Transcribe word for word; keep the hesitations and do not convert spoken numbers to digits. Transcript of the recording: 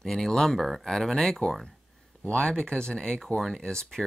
any lumber out of an acorn. Why? Because an acorn is pure.